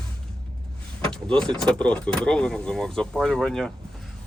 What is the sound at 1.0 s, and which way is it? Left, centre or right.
Speech, centre.